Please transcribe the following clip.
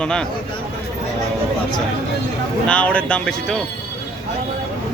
না? ও আচ্ছা, না ওরের দাম বেশি তো।